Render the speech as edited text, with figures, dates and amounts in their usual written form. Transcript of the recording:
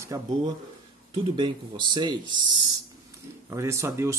Boa. Tudo bem com vocês? Eu agradeço a Deus.